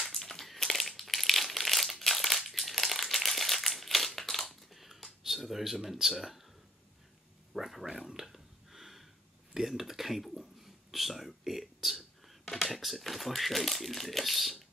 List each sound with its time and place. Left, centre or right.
0.0 s crumpling: centre
4.5 s typewriter: centre
5.9 s speech: centre
7.5 s speech: centre
7.8 s a sound: centre
12.7 s speech: centre